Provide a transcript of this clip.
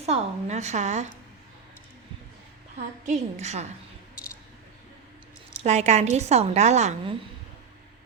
2นะคะ พระกิ่งค่ะ รายการที่2ด้านหลัง